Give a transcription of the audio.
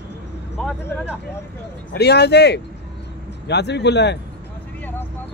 अरे यहाँ से भी खुला है।